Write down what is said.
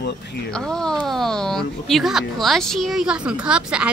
Up here. Oh, you got plush here. You got some cups that I